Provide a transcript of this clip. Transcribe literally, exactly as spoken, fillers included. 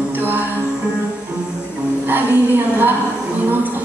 Toi, la vie viendra une autre.